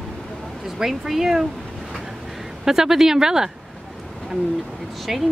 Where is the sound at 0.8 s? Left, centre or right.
Centre.